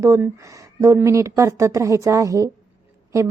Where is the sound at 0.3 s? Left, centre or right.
Right.